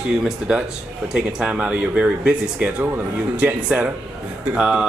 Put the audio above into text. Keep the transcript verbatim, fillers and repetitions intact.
You, Mister Dutch, for taking time out of your very busy schedule. I mean, you jet setter. Uh,